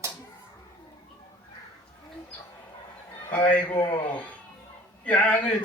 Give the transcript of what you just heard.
아이고, 양을.